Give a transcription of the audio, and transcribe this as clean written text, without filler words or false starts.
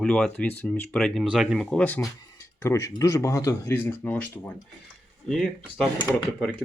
Регулювати відстань між передніми і задніми колесами. Коротше, дуже багато різних налаштувань. І ставка проти перекидання.